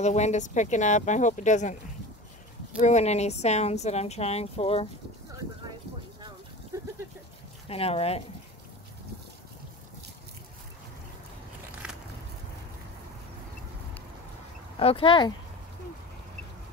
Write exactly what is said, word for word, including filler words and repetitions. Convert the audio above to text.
The wind is picking up. I hope it doesn't ruin any sounds that I'm trying for. It's not like the highest point in town. I know, right? Okay.